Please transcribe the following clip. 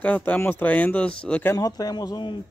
Acá estamos trayendo, acá nosotros traemos un